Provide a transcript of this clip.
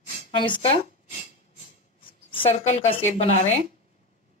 हम इसका सर्कल का शेप बना रहे हैं।